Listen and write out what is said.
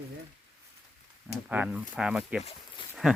ผ่านพามาเก็บ